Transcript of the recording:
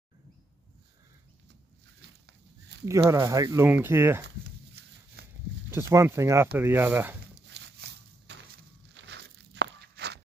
God, I hate lawn care. Just one thing after the other.